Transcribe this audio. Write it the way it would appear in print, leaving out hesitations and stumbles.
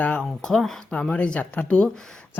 অংশ। তো আমাৰ এই যাত্ৰাটো।